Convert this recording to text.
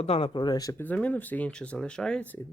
Одна направляюча під заміну, всі інші залишаються.